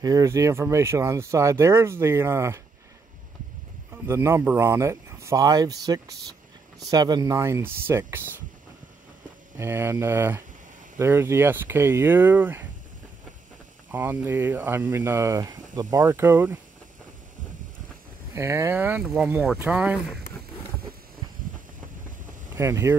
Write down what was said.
Here's the information on the side. There's the number on it, 56796. And there's the SKU on the, the barcode. And one more time. And here.